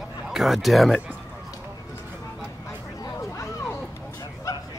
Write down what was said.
God damn it.